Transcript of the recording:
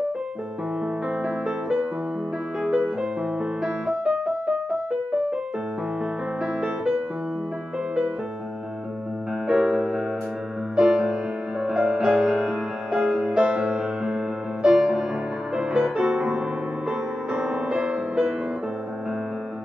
(no speech)